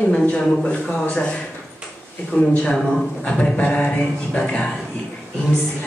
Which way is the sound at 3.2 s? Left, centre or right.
Centre.